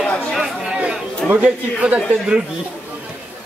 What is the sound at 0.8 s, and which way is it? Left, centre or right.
A man's voice, right.